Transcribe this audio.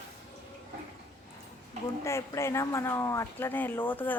గుంట ఎప్పుడైనా మనం అట్లనే లోతుగా.